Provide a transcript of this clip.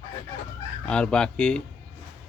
আর বাকি।